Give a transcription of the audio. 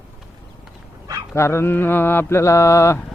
कारण आपल्याला.